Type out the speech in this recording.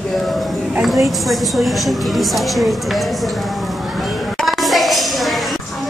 And wait for the solution to be saturated.